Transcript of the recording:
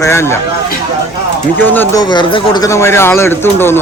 പറയാനില്ല. എനിക്ക് തോന്നുന്നു എന്തോ വെറുതെ കൊടുക്കുന്ന മാതിരി ആൾ എടുത്തുണ്ടോന്ന്.